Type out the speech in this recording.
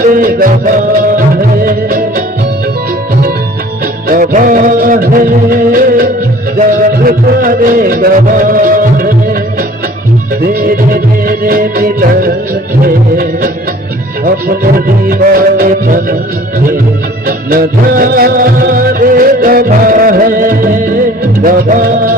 गवाह है, गवाह है, चांद तारे गवाह है, तेरे मेरे मिलन के, अपने दीवानेपन के नजारे गवाह है, गवाह।